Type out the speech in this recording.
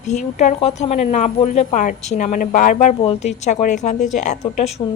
ভিউটার কথা মানে না বললে পারছি না, মানে বারবার বলতে ইচ্ছা করে এখান থেকে যে এতটা সুন্দর।